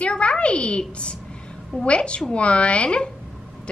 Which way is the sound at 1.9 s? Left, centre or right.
Left.